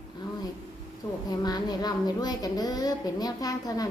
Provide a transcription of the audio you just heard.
เอาให้ถูกให้มาให้ร่ำให้รวยกันเด้อเป็นแนวทางเท่านั้น